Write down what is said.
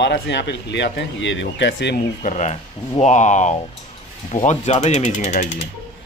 दोबारा से यहाँ पे ले आते हैं। ये देखो कैसे मूव कर रहा है, वाह बहुत ज़्यादा ही अमेजिंग है गाइस ये।